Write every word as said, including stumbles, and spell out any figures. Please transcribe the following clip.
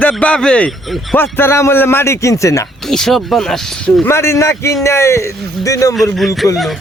বাপে হস্তার আমলে মাটি কিনছে না। কি সব বানাস। মাটি না কিনে দুই নম্বর ভুল করলো।